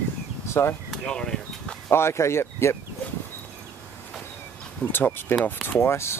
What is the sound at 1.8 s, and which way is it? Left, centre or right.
Speech, left.